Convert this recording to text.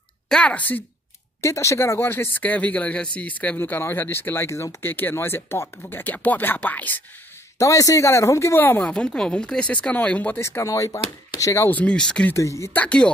Cara, se quem tá chegando agora, já se inscreve aí, galera. Já se inscreve no canal, já deixa aquele likezão, porque aqui é nóis, é pop. Porque aqui é pop, rapaz. Então é isso aí, galera. Vamos que vamos, mano. Vamos que vamos. Vamos crescer esse canal aí. Vamos botar esse canal aí pra chegar aos 1000 inscritos aí. E tá aqui, ó.